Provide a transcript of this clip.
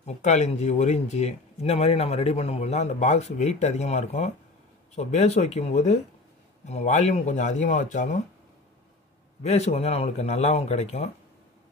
3/4 inch, 1 inch இந்த மாதிரி நம்ம ரெடி பண்ணும்போது தான் அந்த பாக்ஸ் வெயிட் அதிகமாக இருக்கும். ஸோ பேஸ் வைக்கும்போது நம்ம வால்யூம் கொஞ்சம் அதிகமாக வச்சாலும் பேஸ் கொஞ்சம் நம்மளுக்கு நல்லாவும் கிடைக்கும்.